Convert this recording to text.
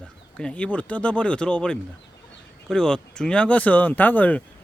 그냥 입으로 뜯어버리고 들어와 버립니다. 그리고 중요한 것은 닭을